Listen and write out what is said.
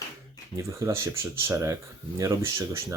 Nie wychylasz się przed szereg, nie robisz czegoś na